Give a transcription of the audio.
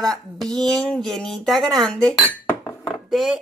Bien llenita, grande de